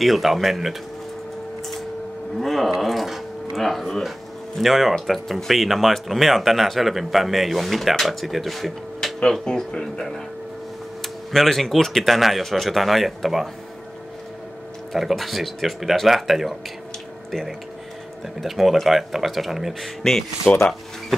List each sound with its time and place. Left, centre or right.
0.0 s speech: centre
2.3 s a sound: centre
4.6 s speech: centre
9.2 s speech: centre
14.9 s speech: centre
20.0 s speech: centre
20.5 s speech: left